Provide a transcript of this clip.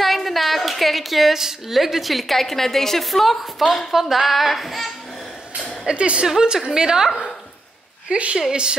Zijn de Nagelkerkjes. Leuk dat jullie kijken naar deze vlog van vandaag. Het is woensdagmiddag. Guusje is